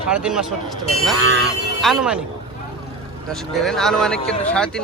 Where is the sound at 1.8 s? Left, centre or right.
Centre.